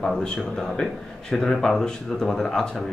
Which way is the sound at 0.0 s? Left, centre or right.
Centre.